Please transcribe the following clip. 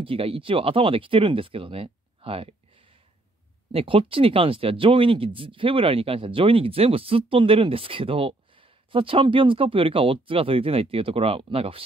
気が一応頭で来てるんですけどね。はい。ね、こっちに関しては上位人気、フェブラリーに関しては上位人気全部すっ飛んでるんですけど、さ、チャンピオンズカップよりかはオッズが取れてないっていうところは、なんか不思